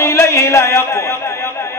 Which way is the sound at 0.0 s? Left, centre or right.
Left.